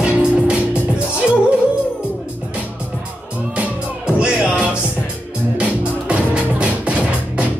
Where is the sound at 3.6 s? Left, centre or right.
Centre.